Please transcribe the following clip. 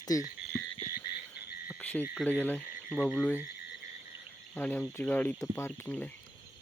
ती अक्षय इकडे गेलाय, बबलू आहे आणि आमची गाडी इथं पार्किंगला आहे.